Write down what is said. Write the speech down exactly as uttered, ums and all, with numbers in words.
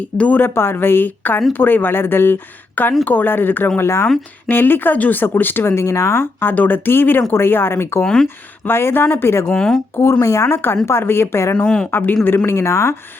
தூர பார்வை, கண் புரை வளர்தல், கண் கோளாறு இருக்கிறவங்கெல்லாம் நெல்லிக்காய் ஜூஸை குடிச்சிட்டு வந்தீங்கன்னா அதோட தீவிரம் குறைய ஆரம்பிக்கும். வயதான பிறகும் கூர்மையான கண் பார்வையை பெறணும் அப்படின்னு விரும்புனீங்கன்னா.